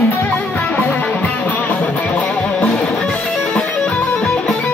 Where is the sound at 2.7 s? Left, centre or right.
Centre.